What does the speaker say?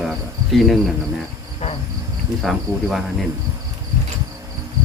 41นั่นล่ะแม่ ค่ะ มีสามคู่ที่ว่าเน้น